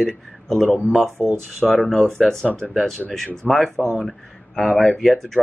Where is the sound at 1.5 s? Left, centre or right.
Centre.